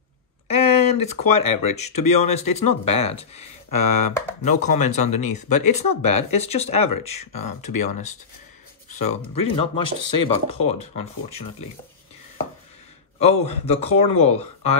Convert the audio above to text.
And it's quite average, to be honest. It's not bad. No comments underneath, but it's not bad. It's just average, to be honest. So really not much to say about Pod, unfortunately. Oh, the Cornwall.